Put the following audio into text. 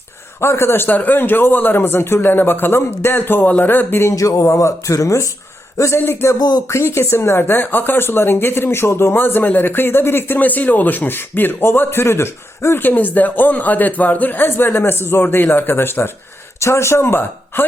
Arkadaşlar önce ovalarımızın türlerine bakalım. Delta ovaları birinci ova türümüz. Özellikle bu kıyı kesimlerde akarsuların getirmiş olduğu malzemeleri kıyıda biriktirmesiyle oluşmuş bir ova türüdür. Ülkemizde 10 adet vardır. Ezberlemesi zor değil arkadaşlar. Çarşamba.